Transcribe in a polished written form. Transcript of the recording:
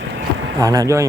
અને જો.